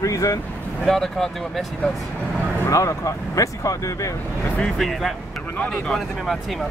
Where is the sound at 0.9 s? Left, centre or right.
Centre.